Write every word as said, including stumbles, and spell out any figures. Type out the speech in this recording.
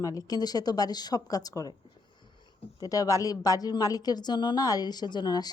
মালিক, কিন্তু সে তো বাড়ির সব কাজ করে। এটা বাড়ি বাড়ির মালিকের জন্য না আর ইলিশের জন্য না।